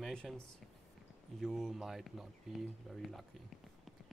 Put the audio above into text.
Animations, you might not be very lucky.